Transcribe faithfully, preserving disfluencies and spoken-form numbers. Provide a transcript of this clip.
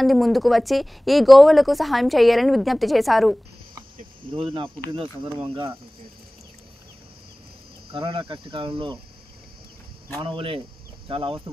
మంది ముందుకు వచ్చి ఈ గోవులకు సహాయం చేయాలని విజ్ఞప్తి చేశారు. ఈరోజు నా పుట్టినరోజు సందర్భంగా కరోనా కష్టకాలంలో మానవులే చాలా అవస్థ.